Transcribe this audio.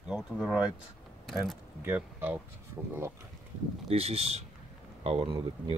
Go to the right and get out from the lock. This is our new